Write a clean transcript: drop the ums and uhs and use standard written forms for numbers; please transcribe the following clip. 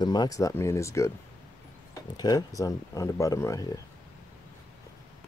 The max, that means it's good. Okay, it's on the bottom right here.